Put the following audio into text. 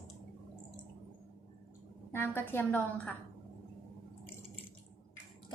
น้ำกระเทียมดองค่ะ